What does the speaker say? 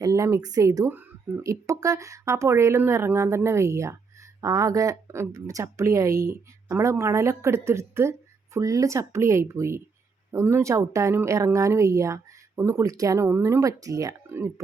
എല്ലാം മിക്സ് ചെയ്തു. ഇപ്പൊക്കെ ആ പുഴയിലൊന്നും ഇറങ്ങാൻ തന്നെ വയ്യ, ആകെ ചപ്പിളിയായി. നമ്മൾ മണലൊക്കെ എടുത്തെടുത്ത് ഫുള്ള് ചപ്പിളിയായി പോയി. ഒന്നും ചവിട്ടാനും ഇറങ്ങാനും വയ്യ, ഒന്ന് കുളിക്കാനോ ഒന്നിനും പറ്റില്ല ഇപ്പോൾ.